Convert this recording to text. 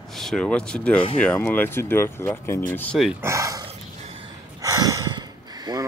Sure, what you do? Here, I'm gonna let you do it because I can't even see. One.